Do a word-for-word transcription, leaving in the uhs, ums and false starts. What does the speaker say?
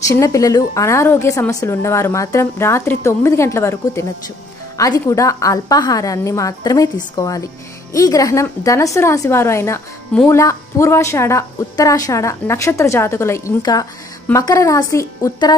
చిన్నపిల్లలు, అనారోగ్య సమస్యలు ఉన్నవారు మాత్రం రాత్రి తొమ్మిది గంటల వరకు తినొచ్చు. అది కూడా అల్పాహారాన్ని మాత్రమే తీసుకోవాలి. ఈ గ్రహణం ధనస్సు రాశి వారు అయిన మూల, పూర్వాషాఢ, ఉత్తరాషాఢ నక్షత్ర జాతకుల ఇంకా మకర రాశి ఉత్తర